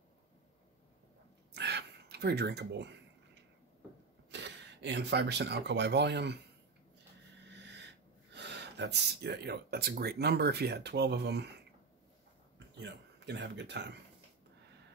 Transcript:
Very drinkable. And 5% alcohol by volume. That's, you know, that's a great number. If you had 12 of them, you know, you're gonna have a good time.